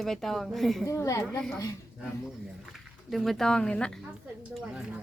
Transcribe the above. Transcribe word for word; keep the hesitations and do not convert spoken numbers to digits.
ใบตอง ดึงแบบนั้น ดึงใบตองนี่นะ เอาขึ้นด่วน.